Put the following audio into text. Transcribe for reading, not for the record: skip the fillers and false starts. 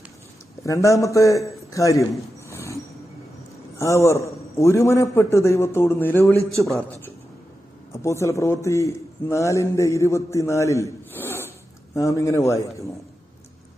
രണ്ടാമത്തെ കാര്യം, അവർ ഒരുമനപ്പെട്ട് ദൈവത്തോട് നിലവിളിച്ച് പ്രാർത്ഥിച്ചു. അപ്പോസ്തല പ്രവൃത്തി 4:24 നാം ഇങ്ങനെ വായിക്കുന്നു.